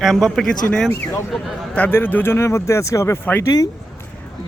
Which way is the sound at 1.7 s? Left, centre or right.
Left.